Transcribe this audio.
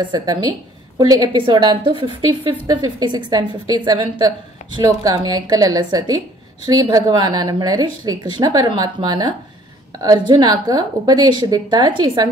आसत आमी. फुडली एपिसोडांतू 55th, 56th आनी 57th श्लोक आमी आयकलेले आसा ती. श्री भगवानान म्हळ्यार श्री कृष्ण परमात्मान अर्जुनाक उपदेश दिताची.